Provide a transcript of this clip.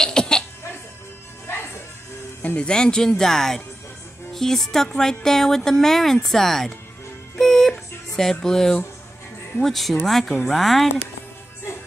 And his engine died. He is stuck right there with the mayor inside. Beep, said Blue. Would you like a ride?